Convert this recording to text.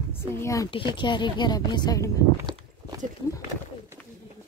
सही है, आंटी की क्यारी वगैरह भी है साइड में।